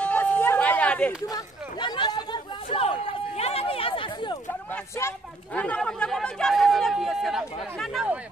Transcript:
Wayɛ ade. Nana, yɛyɛ de yɛ asase o. Hwɛ, Nana, kɔbrɛ kɔbɛgye asase no afie sɛ. Nana o.